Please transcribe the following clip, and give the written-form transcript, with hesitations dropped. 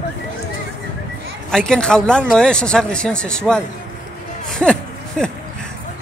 Hay que enjaularlo, ¿eh? Eso es agresión sexual.